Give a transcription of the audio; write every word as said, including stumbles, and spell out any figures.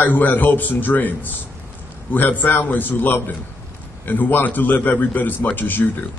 Who had hopes and dreams, who had families who loved him, and who wanted to live every bit as much as you do.